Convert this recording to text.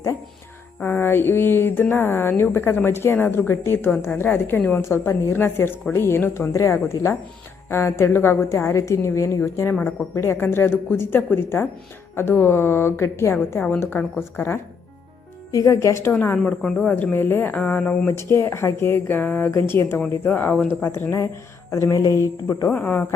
ಇದನ್ನು ನೀವು ಬೇಕಾದರೆ ಮಜ್ಜಿಗೆ ಏನಾದರೂ ಗಟ್ಟಿ ಇತ್ತು ಅಂತಂದರೆ ಅದಕ್ಕೆ ನೀವು ಒಂದು ಸ್ವಲ್ಪ ನೀರನ್ನ ಸೇರಿಸ್ಕೊಳ್ಳಿ, ಏನೂ ತೊಂದರೆ ಆಗೋದಿಲ್ಲ, ತೆಳ್ಳಗಾಗುತ್ತೆ. ಆ ರೀತಿ ನೀವೇನು ಯೋಚನೆ ಮಾಡೋಕ್ಕೆ ಹೋಗಬೇಡಿ, ಯಾಕಂದರೆ ಅದು ಕುದೀತಾ ಕುದೀತಾ ಅದು ಗಟ್ಟಿ ಆಗುತ್ತೆ, ಆ ಒಂದು ಕಾರಣಕ್ಕೋಸ್ಕರ. ಈಗ ಗ್ಯಾಸ್ ಸ್ಟವ್ನ ಆನ್ ಮಾಡಿಕೊಂಡು ಅದ್ರ ಮೇಲೆ ನಾವು ಮಜ್ಜಿಗೆ ಹಾಗೆ ಗಂಜಿ ಅಂತ ತೊಗೊಂಡಿದ್ದು ಆ ಒಂದು ಪಾತ್ರೆನ ಅದ್ರ ಮೇಲೆ ಇಟ್ಬಿಟ್ಟು.